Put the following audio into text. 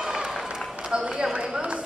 Aaliyah Ramos.